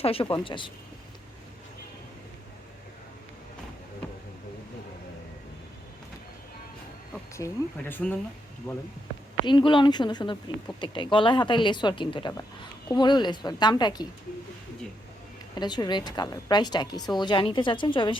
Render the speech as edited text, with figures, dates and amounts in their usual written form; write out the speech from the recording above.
650। ওকে, এটা সুন্দর না বলেন? প্রিন্টগুলো অনেক সুন্দর সুন্দর প্রিন্ট প্রত্যেকটাই। গলায় হাতায় লেস ওয়ার্ক কিন্তু এটা, আবার কোমরেও লেস ওয়ার্ক। দামটা কি? জি। এটা হচ্ছে রেড কালার, প্রাইসটা কি? সো যা নিতে চাচ্ছেন চলবেন।